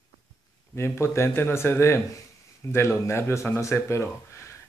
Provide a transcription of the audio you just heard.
Bien potente, no sé, de los nervios o no sé, pero.